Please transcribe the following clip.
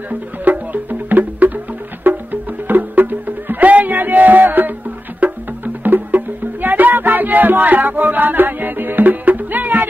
Nyade. Nyade ka je mo ya ko bana nyade.